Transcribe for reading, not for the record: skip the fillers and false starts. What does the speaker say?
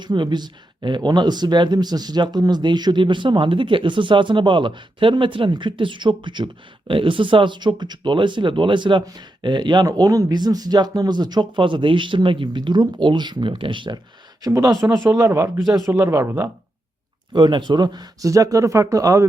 Biz ona ısı verdiğimiz için sıcaklığımız değişiyor diyebilirsin ama hani dedik ya ısı sahasına bağlı. Termometrenin kütlesi çok küçük. Isı sahası çok küçük. Dolayısıyla yani onun bizim sıcaklığımızı çok fazla değiştirme gibi bir durum oluşmuyor gençler. Şimdi buradan sonra sorular var. Güzel sorular var burada. Örnek soru. Sıcakları farklı A ve